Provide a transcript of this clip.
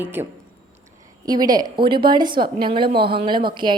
ഇവിടെ ഒരുപാട് സ്വപ്നങ്ങളും മോഹങ്ങളും ഒക്കെയായി.